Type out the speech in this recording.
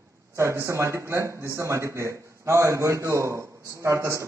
So this is a multiplier, this is a multiplier. Now I am going to start the step.